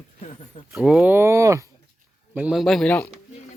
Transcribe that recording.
โอ้ เบิ่งเบิ่งเบิ่งพี่น้อง